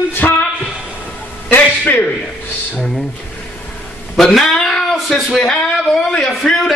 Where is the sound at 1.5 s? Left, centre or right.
Left.